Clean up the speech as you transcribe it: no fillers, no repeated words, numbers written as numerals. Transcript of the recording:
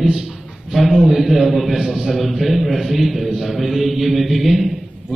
This final will play over best of 7 frame. Referee, players are ready. You may begin.